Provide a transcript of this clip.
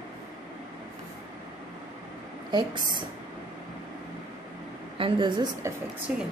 X and this is fx, ठीक है।